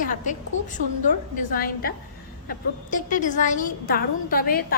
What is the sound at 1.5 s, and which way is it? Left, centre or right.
A woman's voice, left.